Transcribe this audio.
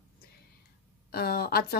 Alltså.